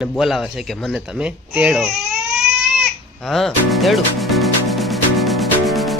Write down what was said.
બોલાવે છે કે મને તમે તેડો. હા, તેડો.